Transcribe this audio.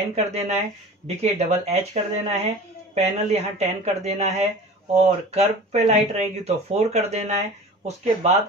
कर देना है, decay HH कर देना है, पैनल यहाँ 10 कर देना है और कर्व पे लाइट रहेगी तो 4 कर देना है। उसके बाद।